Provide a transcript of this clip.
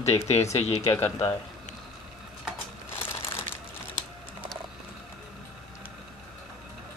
देखते हैं इसे ये क्या करता है।